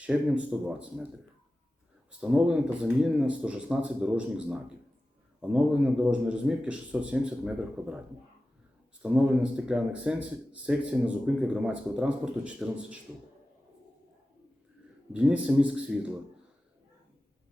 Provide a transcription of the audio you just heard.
Щебнем 120 метрів. Встановлено та замінено 116 дорожніх знаків. Оновлено дорожньої розмітки 670 метрів квадратних. Встановлено стекляних секцій на зупинках громадського транспорту 14 штук. Дільниця міськсвітла.